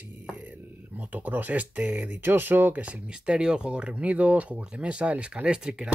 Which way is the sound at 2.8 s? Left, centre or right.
Right.